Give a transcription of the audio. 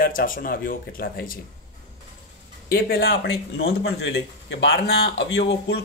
400ના અવયવો કેટલા થાય છે. એ પહેલાં આપણે એક નોંધ પણ જોઈ લઈએ કે 12ના અવયવો કુલ.